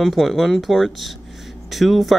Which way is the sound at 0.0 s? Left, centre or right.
Centre.